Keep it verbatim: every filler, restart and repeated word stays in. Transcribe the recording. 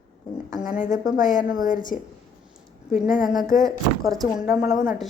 പിന്നെ അങ്ങനെ ഇതിപ്പം പയറിന് ഉപകരിച്ച്. പിന്നെ ഞങ്ങൾക്ക് കുറച്ച് ഉണ്ടമുളക് നട്ടിട്ടുണ്ട്.